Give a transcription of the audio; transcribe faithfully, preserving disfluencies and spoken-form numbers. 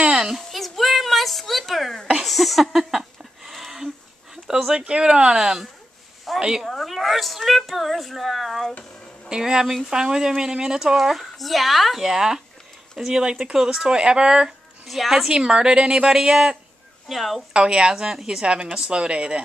He's wearing my slippers. Those look cute on him. Are you, I'm wearing my slippers now. Are you having fun with your mini Minotaur? Yeah. Yeah? Is he like the coolest toy ever? Yeah. Has he murdered anybody yet? No. Oh, he hasn't? He's having a slow day then.